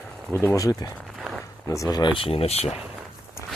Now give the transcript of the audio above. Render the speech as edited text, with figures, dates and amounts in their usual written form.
Будемо жити, незважаючи ні на що.